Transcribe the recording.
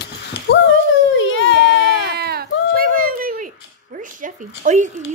Woo! Yeah! Wait. Where's Jeffy? Oh, he's